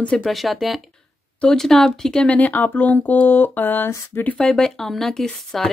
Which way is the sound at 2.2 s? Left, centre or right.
Left.